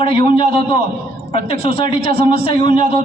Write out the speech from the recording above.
घेऊन जात होतो, प्रत्येक सोसायटीच्या समस्या घेऊन जात होतो.